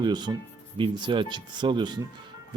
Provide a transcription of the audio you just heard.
Alıyorsun, bilgisayar çıktısı alıyorsun.